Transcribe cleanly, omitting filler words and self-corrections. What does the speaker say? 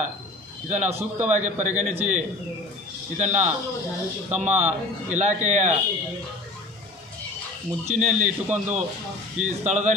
ಇದನ್ನು ಸೂಕ್ತವಾಗಿ ಪರಿಗಣಿಸಿ ಇದನ್ನು ತಮ್ಮ ಇಲಾಖೆಯ ಮುಂಚೂಣಿಯಲ್ಲಿ ಇಟ್ಟುಕೊಂಡು ಈ ಸ್ಥಳದಲ್ಲಿ.